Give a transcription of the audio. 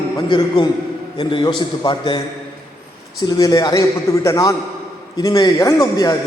வந்திருக்கும் என்று யோசித்து பார்த்தேன். சிலுவையிலே அறையப்பட்டு விட்ட நான் இனிமே இறங்க முடியாது.